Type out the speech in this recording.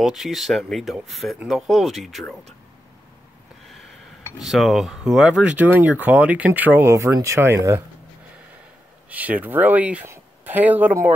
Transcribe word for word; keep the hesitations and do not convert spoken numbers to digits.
Bolts you sent me don't fit in the holes you drilled. So whoever's doing your quality control over in China should really pay a little more.